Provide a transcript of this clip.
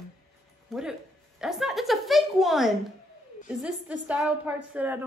That's a fake one. Is this the style parts that I don't?